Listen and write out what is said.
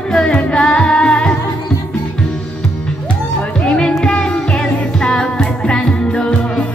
Lugar. Porque me entienden qué está pasando.